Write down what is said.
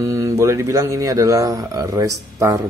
Boleh dibilang ini adalah restart.